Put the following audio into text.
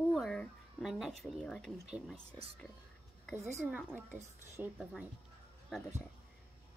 Or my next video, I can paint my sister. Because this is not like the shape of my brother's head.